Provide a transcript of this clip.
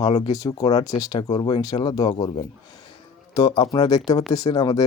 ভালো কিছু করার চেষ্টা করব ইনশাল্লাহ, দোয়া করবেন। তো আপনারা দেখতে পাচ্ছেন আমাদের।